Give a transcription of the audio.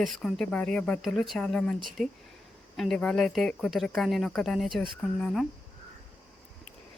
చేసుకుంటే భార్యాభర్తలు చాలా మంచిది. అండ్ ఇవాళ అయితే కుదరక నేను ఒక్కదాన్నే చేసుకున్నాను.